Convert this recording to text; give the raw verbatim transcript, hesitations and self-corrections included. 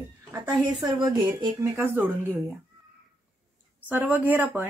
आता हे सर्व घेर एकमेकास जोडून घेऊया. सर्व घेर आपण.